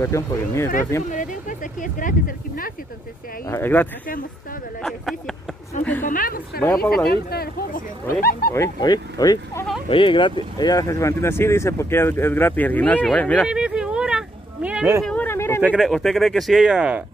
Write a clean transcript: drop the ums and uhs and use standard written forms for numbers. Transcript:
Porque mire, todo el tiempo. Como le digo, pues aquí es gratis el gimnasio, entonces ahí es gratis. Hacemos todo el ejercicio. Aunque comamos, pero ahí Vaya, Paula, sacamos todo el jugo. Oye, oye, oye, oye, oye, es gratis. Ella se mantiene así, dice, porque es gratis el gimnasio. Vaya, mira. Mire mi figura, mire mi figura, mire. ¿Usted cree que si ella